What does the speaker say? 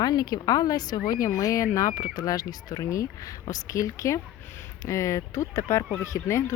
Але сьогодні ми на протилежній стороні, оскільки тут тепер по вихідних.